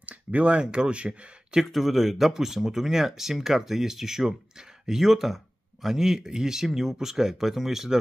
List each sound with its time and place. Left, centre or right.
0.0 s speech: right
1.6 s speech: centre